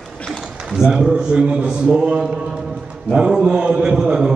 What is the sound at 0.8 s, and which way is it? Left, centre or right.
A man's voice, centre.